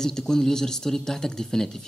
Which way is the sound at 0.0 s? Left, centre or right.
Centre.